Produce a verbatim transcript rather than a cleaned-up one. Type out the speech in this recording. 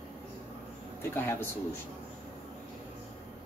I think I have a solution.